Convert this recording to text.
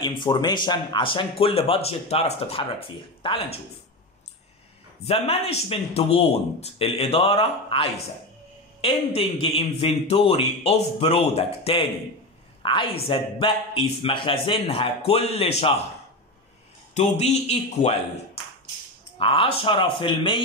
Information عشان كل budget تعرف تتحرك فيها. تعال نشوف. The management want، الإدارة عايزة ending inventory of product، تاني عايزة تبقي في مخازنها كل شهر to be equal 10%